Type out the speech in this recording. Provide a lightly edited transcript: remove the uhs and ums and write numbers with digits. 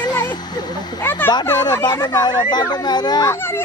बाटो हेर, बाटोमा आएर, बाटोमा आएर।